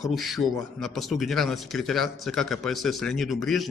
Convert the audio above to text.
Хрущева на посту генерального секретаря ЦК КПСС Леониду Брежневу.